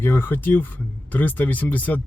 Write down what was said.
Я хотів, 380.